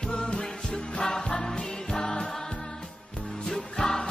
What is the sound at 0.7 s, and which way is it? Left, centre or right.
Music, centre.